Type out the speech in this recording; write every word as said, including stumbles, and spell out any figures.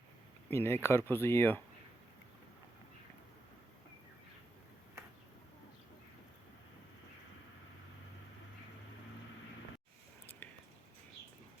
Yine karpuzu yiyor.